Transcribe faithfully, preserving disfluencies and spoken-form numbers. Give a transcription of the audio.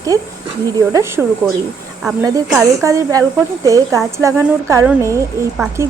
ভিডিওটা শুরু করি। আপনাদের কাদের কাদের ব্যালকনিতে গাছ লাগানোর কারণে এই পাখি।